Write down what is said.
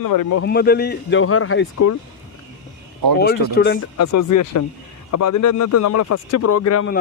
എന്ന് പറയും Muhammad Ali Jauhar high school old student association. അപ്പോൾ അതിന്റെ ഇന്നത്തെ നമ്മളെ ഫസ്റ്റ് പ്രോഗ്രാം.